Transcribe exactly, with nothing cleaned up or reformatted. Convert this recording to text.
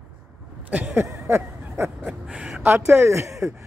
I tell you.